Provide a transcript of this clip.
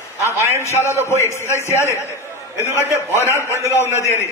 ఆ వ్యాయామశాలలో పోయి ఎక్సర్సైజ్ చేయాలి, ఎందుకంటే బోనాల పండుగ ఉన్నది అని.